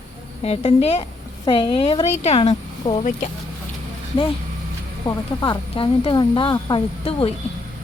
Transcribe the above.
ഏട്ടന്റെ ഫേവറേറ്റ് ആണ് കോവയ്ക്ക. ദേ കോവയ്ക്ക പറിക്കാഞ്ഞിട്ട് കണ്ടാ പഴുത്തു പോയി.